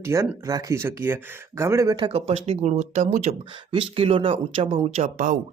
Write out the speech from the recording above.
ધ્યાન રાખી શકીએ. ગામડે બેઠા કપાસની ગુણવત્તા મુજબ 20 કિલોના ઊંચામાં ઊંચા ભાવ.